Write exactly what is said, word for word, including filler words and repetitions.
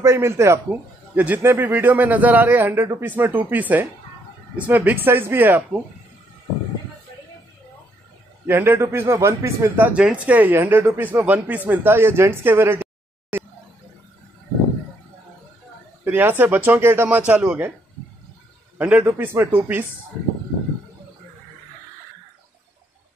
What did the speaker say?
रुपये ही मिलते हैं आपको। ये जितने भी वीडियो में नजर आ रहे हैं हंड्रेड रुपीज में टू पीस है। इसमें बिग साइज भी है आपको। ये हंड्रेड रुपीज में वन पीस मिलता है जेंट्स के, ये हंड्रेड रुपीज में वन पीस मिलता है, ये जेंट्स के वेराइटी। फिर यहाँ से बच्चों के आइटम चालू हो गए, हंड्रेड रुपीज में टू पीस।